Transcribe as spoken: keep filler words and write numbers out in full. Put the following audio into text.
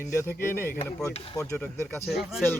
India থেকে এনে এখানে পর্যটকদের কাছে সেল।